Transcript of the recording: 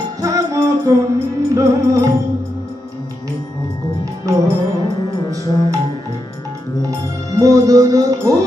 Shyamkund, Mukund Shyamkund. Madan.